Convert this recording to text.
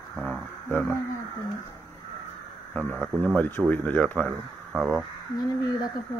ആ ഇതാണ് ആ കുഞ്ഞ് മരിച്ചു പോയി, എന്റെ ചേട്ടനായിരുന്നു. അപ്പോൾ ഇങ്ങനെ വീടൊക്കെ.